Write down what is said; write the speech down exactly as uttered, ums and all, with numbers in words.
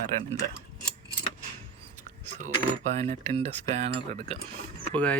വരണില്ല. So പതിനെട്ടിന്റെ spanner എടുക്കാം. അപ്പോൾ.